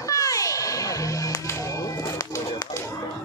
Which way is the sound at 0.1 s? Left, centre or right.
Left.